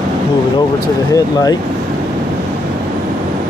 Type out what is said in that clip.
Move it over to the headlight.